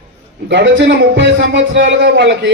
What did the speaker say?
గడిచిన 30 సంవత్సరాలుగా వాళ్ళకి.